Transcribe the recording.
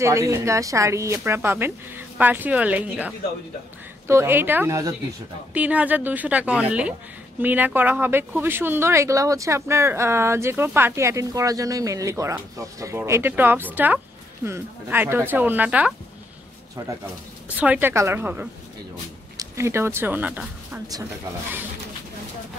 লেহেঙ্গা শাড়ি আপনারা পাবেন, পার্টি লেহেঙ্গা। তো এইটা 3200 টাকা। 3200 টাকা অনলি। মিনা করা হবে, খুবই সুন্দর। এগুলা হচ্ছে আপনার যে কোনো পার্টি অ্যাটেন্ড করার জন্যই মেনলি করা। এটা টপসটা, আর এটা হচ্ছে ওড়নাটা। 6টা কালার, 6টা কালার হবে। এটা হচ্ছে ওড়নাটা। আচ্ছা।